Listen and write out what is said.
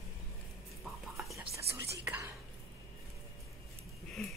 पापा मतलब ससुर जी का।